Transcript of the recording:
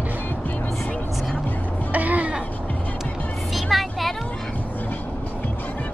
This thing's kind of See my medal?